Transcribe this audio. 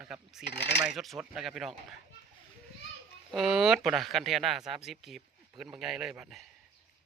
นะครับ ซี้นก็ใหม่ๆ สดๆ นะครับพี่น้อง เอิดพุ่นนะ คันแทนา 30 กีบ ผืนบักใหญ่เลยบัดนี้